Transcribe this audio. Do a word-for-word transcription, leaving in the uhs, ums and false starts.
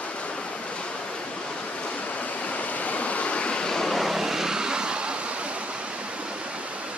(no speech)